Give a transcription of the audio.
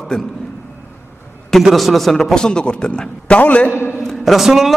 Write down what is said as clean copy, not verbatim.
পারতেন, কিন্তু রাসূলুল্লাহ সাল্লাল্লাহু আলাইহি ওয়াসাল্লাম পছন্দ করতেন না। তাহলে রাসূলুল্লাহ।